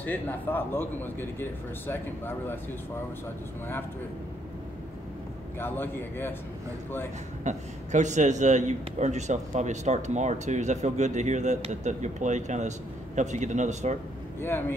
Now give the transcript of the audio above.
Hit, and I thought Logan was going to get it for a second, but I realized he was far over, so I just went after it. Got lucky, I guess, and made the play. Coach says you earned yourself probably a start tomorrow, too. Does that feel good to hear that your play kind of helps you get another start? Yeah, I mean,